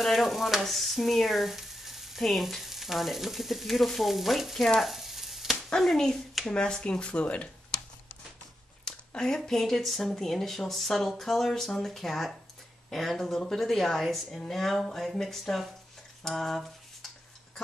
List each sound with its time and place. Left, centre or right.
0.0 s speech: centre
4.7 s sizzle: centre
5.8 s speech: centre
6.5 s speech: centre
8.8 s a sound: centre
9.4 s speech: centre